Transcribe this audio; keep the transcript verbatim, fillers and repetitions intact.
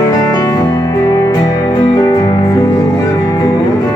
Feel the whippoorwill.